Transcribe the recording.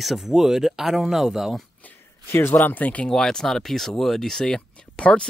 Of wood. I don't know, though. Here's what I'm thinking why it's not a piece of wood, you see. Parts